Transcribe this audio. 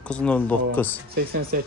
09. 88.